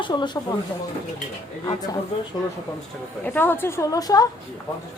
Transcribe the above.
1650। এই যে এটা পড়বে 1650 টাকা প্রাইস। এটা হচ্ছে 1600 50।